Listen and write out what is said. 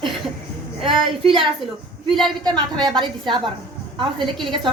Filler আছিল, filler ভিতরে মাথা ভাইয়া বাড়ি দিছে। আবার আমার ছেলে কি লিখে।